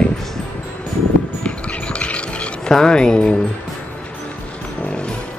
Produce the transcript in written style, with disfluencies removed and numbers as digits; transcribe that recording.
Thyme. Ayan.